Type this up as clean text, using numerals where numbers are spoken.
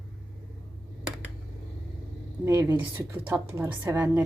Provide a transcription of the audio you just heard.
Meyveli sütlü tatlıları sevenler.